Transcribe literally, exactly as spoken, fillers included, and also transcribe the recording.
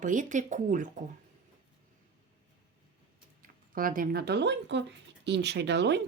Робити кульку. Кладемо на долоньку, іншою долонькою.